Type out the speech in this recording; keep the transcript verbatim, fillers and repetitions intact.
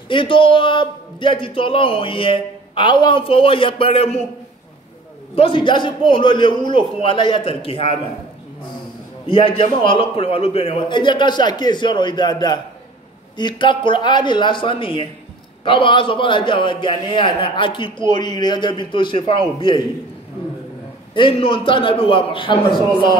Ìtò jẹ́ ti tọ́lọ́run yẹn, àwọn ń fọwọ́ yẹpẹrẹ mú, tó sì já sí pé òun ló lè wúlò fún wa láyé àtàlùkìhàmà. Ìyà jẹmọ́ wa lọ́kùnrin wa lóbìnrin wa, ẹ jẹ́ ká ṣàkíyèsí ọ̀rọ̀ yìí dáadáa. Ìka Kùránì lásán nìyẹn. Káwọn wá sọ fọ́lájá àwọn Ghanaian náà akíkú oríire gẹ́gẹ́ bí tó ṣe fáwọn òbí ẹ̀ yìí. Inú tánàbí wa Muhammad sallallahu.